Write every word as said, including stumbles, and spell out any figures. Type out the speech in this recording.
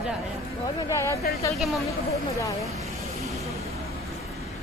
मजा आया, बहुत मजा आया, चल चल के मम्मी को बहुत मजा आया।